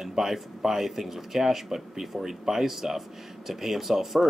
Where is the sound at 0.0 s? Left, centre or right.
Centre.